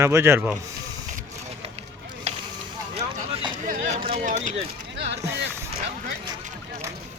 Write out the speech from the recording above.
બજાર ભાવ.